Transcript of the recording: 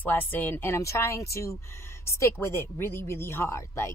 Lesson, and I'm trying to stick with it really, really hard. Like,